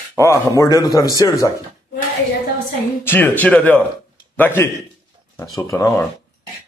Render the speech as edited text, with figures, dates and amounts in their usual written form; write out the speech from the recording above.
Ó, mordendo o travesseiro, Isaac. Ué, já tava saindo. Tira, tira dela. Daqui. Ah, soltou na hora.